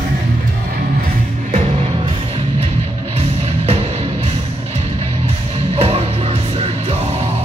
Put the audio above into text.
I can see.